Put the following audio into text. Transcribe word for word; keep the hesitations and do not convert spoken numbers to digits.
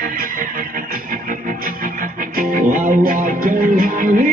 I walk a lonely.